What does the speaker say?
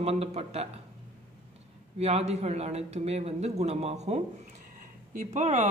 சம்பந்தப்பட்ட வியாதிகள் அனைத்துமே வந்து குணமாகும். இப்போ.